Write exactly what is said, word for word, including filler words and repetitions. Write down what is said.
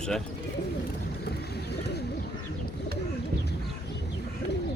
Güzel.